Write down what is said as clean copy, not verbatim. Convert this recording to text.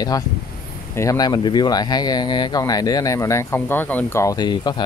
Thôi. Thì hôm nay mình review lại hai cái con này để anh em nào đang không có con Ingco thì có thể.